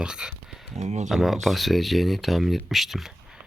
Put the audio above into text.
Ama Olmaz olmaz. pas vereceğini tahmin etmiştim.